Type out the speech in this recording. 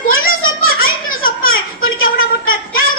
बोलणं सोपं, ऐकणं सोपं आहे, पण केवढा मोठा त्याग.